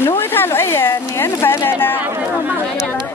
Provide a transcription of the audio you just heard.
Nuôi tha lỗi ni ma bai bai na.